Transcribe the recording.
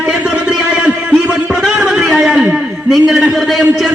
കേന്ദ്രമന്ത്രിയായാൽ, even പ്രധാനമന്ത്രിയായാൽ നിങ്ങളുടെ ഹൃദയം.